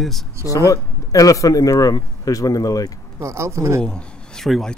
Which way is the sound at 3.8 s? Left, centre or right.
Centre.